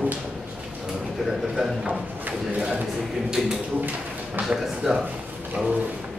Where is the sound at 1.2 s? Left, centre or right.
Centre.